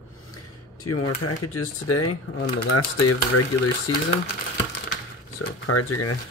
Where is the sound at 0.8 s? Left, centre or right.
Left.